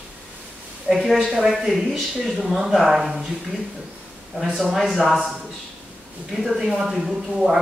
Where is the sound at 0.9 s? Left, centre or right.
Centre.